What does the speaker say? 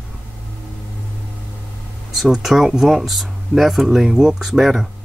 So 12 volts definitely works better.